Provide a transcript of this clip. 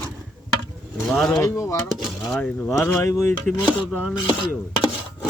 વારો. આવ્યો વારો. હા, એનો વારો આવ્યો, એથી મોટો તો આનંદ કયો હોય.